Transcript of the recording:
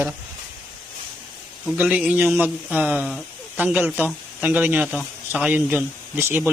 Ugaliin nyo mag tanggal to. Tanggalin nyo na to. Saka yun dyan. Disable.